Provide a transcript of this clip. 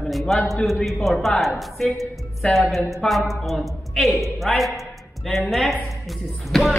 8, 1, 2, 3, 4, 5, 6, 7, pump on 8, right? Then next, this is 1.